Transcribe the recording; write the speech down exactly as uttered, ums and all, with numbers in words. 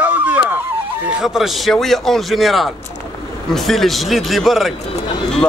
في خاطر الشاويه en général، مثيل الجليد اللي برك.